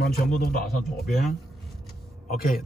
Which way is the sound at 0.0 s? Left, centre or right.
Left.